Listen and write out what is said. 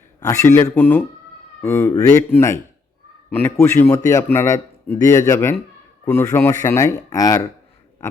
আসিলের কোনো রেট নাই, মানে খুশি মতে আপনারা দিয়ে যাবেন, কোনো সমস্যা নাই। আর।